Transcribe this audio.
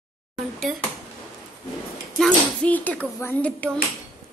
வந்துட்டு நாங்கள் வீட்டுக்கு வந்துட்டோம்.